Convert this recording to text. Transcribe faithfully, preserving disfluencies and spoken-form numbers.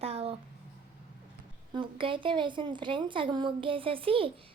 ముగ్గు అయితే వేసింది ఫ్రెండ్స్. సగం ముగ్గు వేసేసి.